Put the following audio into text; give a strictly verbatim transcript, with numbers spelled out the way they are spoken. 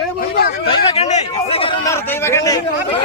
దైవకండి, SI గారు ఉన్నారు, దైవకండి.